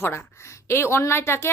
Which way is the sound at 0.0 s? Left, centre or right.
Left.